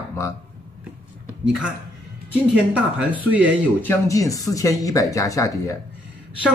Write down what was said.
吗？你看，今天大盘虽然有将近4100家下跌，上。